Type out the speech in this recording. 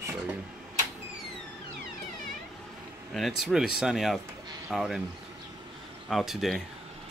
Show you. And it's really sunny out today.